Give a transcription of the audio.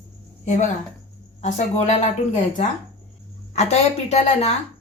हे बघा, असा गोळा लाटून घ्यायचा. आता या पिठाला ना.